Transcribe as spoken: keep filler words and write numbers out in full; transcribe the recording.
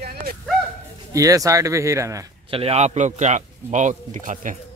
ये साइड भी हिरन है। चलिए आप लोग क्या बहुत दिखाते हैं।